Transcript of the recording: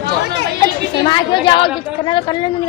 शर्मा क्यों जाओ, करना तो कर लेने।